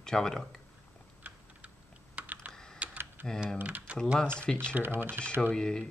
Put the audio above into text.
JavaDoc. The last feature I want to show you